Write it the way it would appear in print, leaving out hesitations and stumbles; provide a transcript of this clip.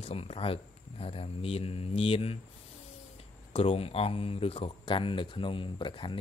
កម្រើកហៅថាមានញៀនគ្រងអង្គឬក៏កាន់នៅក្នុងប្រខណ្ឌ។